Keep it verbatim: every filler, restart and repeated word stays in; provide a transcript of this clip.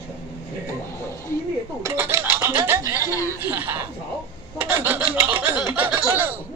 激烈斗争，掀起追剧狂潮。八度空间带你感受。